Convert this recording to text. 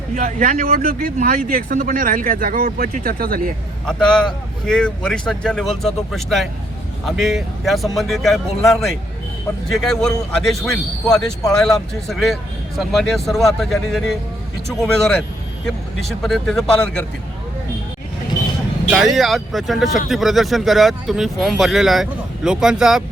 या निवडणुकीत महायुती एकसंधपणे राहील काय? जागा वाटपाची चर्चा झाली आहे. आता हे वरिष्ठांच्या लेवलचा तो प्रश्न आहे, आम्ही त्यासंबंधी काय बोलणार नाही. पण जे काही वर आदेश होईल तो आदेश पाळायला आमचे सगळे सन्माननीय सर्व आता ज्यांनी ज्यांनी इच्छुक उमेदवार आहेत ते निश्चितपणे त्याचं पालन करतील. ताई, आज प्रचंड शक्ती प्रदर्शन करत तुम्ही फॉर्म भरलेला आहे. लोकांचा.